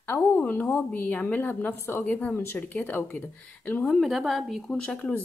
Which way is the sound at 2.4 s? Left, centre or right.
Left.